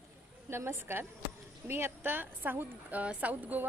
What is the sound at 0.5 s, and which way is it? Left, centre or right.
A woman's voice, right.